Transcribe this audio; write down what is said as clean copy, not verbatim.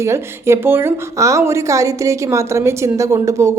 എപ്പോഴും ആ ഒരു കാര്യത്തിലേക്ക് മാത്രമേ ചിന്ത കൊണ്ടുപോകൂ.